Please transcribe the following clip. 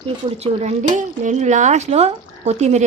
ఇప్పుడు చూడండి, నేను లాస్ట్లో కొత్తిమీర.